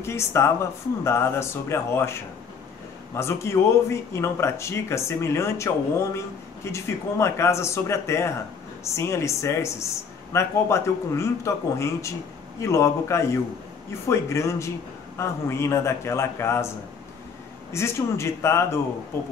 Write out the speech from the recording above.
Porque estava fundada sobre a rocha. Mas o que ouve e não pratica, semelhante ao homem que edificou uma casa sobre a terra, sem alicerces, na qual bateu com ímpeto a corrente e logo caiu, e foi grande a ruína daquela casa. Existe um ditado popular.